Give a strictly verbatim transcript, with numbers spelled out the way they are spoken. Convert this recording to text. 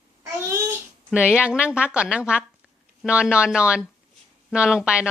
เหนื่อยยังนั่งพักก่อนนั่งพัก นอนนอนนอน นอนลงไปนอน